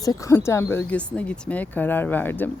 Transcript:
Saint-Quentin bölgesine gitmeye karar verdim.